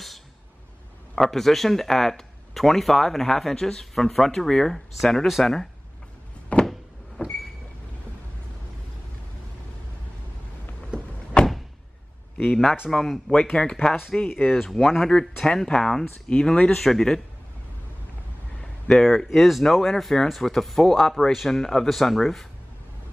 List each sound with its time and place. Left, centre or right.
1.1 s speech: centre
6.5 s a sound: left
7.2 s vehicle: left
11.4 s door: left
12.4 s speech: centre
13.3 s speech: centre
14.2 s speech: left
14.6 s speech: centre
15.0 s speech: centre
18.9 s speech: centre